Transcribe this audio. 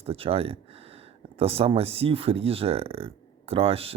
Вистачає. Та сама Сіф ріже краще.